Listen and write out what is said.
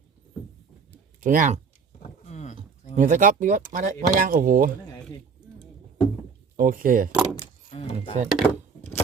สวยงาม มีตะก๊อบพี่วัดมาได้มายังโอ้โห โอเค เส้น